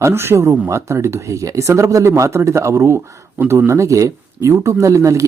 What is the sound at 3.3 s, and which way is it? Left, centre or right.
Speech, right.